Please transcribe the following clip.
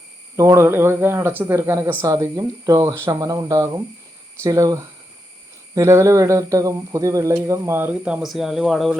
ലോണുകൾ ഇവയൊക്കെ അടച്ചു തീർക്കാനൊക്കെ സാധിക്കും. രോഗശമനം ഉണ്ടാകും. നിലവിലെ വീടിട്ടൊക്കെ പുതിയ വീട്ടിലേക്ക് മാറി താമസിക്കാൻ അല്ലെങ്കിൽ വാടക.